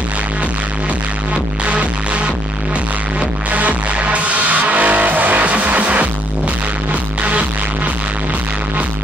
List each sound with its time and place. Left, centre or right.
1.7 s music: right
3.5 s music: right